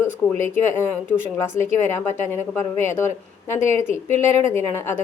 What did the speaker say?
സ്കൂളിലേക്ക് ട്യൂഷൻ ക്ലാസ്സിലേക്ക് വരാൻ പറ്റാഞ്ഞെന്നൊക്കെ പറയുമ്പോൾ വേദ പറയും, നന്ദിനി എഴുതി പിള്ളേരോട് എന്തിനാണ്?